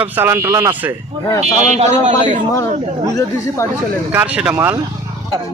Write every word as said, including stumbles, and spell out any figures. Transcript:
সব চালান টালান আছে? হ্যাঁ, চালান টালান পার্টি মাল বুঝে দিছি, পার্টি চলে গেছে। কার সেটা মাল?